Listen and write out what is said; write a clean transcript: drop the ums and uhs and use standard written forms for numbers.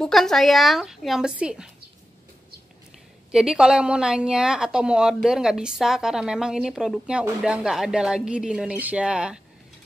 Bukan sayang, yang besi. Jadi kalau yang mau nanya atau mau order nggak bisa karena memang ini produknya udah nggak ada lagi di Indonesia.